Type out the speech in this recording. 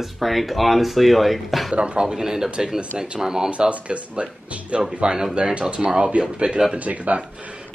This prank, honestly, like, but I'm probably gonna end up taking the snake to my mom's house because, like, it'll be fine over there until tomorrow. I'll be able to pick it up and take it back.